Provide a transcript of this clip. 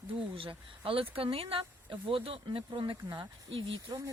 Дуже. Але тканина воду не проникна і вітром не.